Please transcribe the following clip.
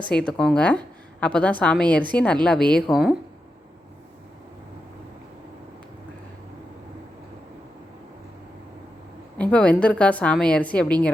சேர்த்துக்கோங்க. அப்போ தான் சாமை அரிசி நல்லா வேகும். இப்போ வெந்திருக்கா சாமை அரிசி அப்படிங்கிற.